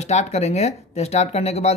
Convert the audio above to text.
Start करेंगे तो start करने के बाद।